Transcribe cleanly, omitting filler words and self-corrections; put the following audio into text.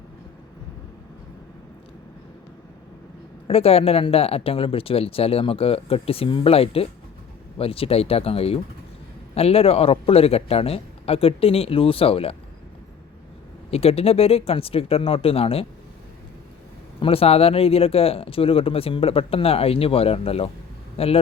ഇവിടെ കയറിന്റെ രണ്ട് അറ്റങ്ങളും പിടിച്ച് വലിച്ചാൽ നമുക്ക് കെട്ട് സിമ്പിളായിട്ട് വലിച്ച് ടൈറ്റാക്കാൻ കഴിയും. നല്ലൊരു ഉറപ്പുള്ളൊരു കെട്ടാണ്. ആ കെട്ടിനി ലൂസാവില്ല. ഈ കെട്ടിന്റെ പേര് കൺസ്ട്രിക്ടർ നോട്ട് എന്നാണ്. നമ്മൾ സാധാരണ രീതിയിലൊക്കെ ചൂല് കെട്ടുമ്പോൾ സിമ്പിൾ പെട്ടെന്ന് അഴിഞ്ഞു പോരാറുണ്ടല്ലോ. നല്ല.